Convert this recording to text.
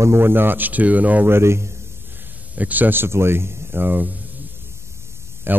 One more notch to an already excessively